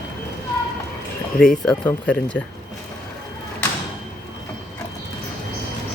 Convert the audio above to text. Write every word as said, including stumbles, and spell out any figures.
Reis atom karınca.